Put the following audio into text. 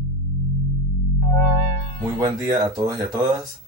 Muy buen día a todos y a todas.